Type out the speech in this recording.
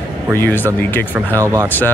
Were used on the Gig from Hell box set.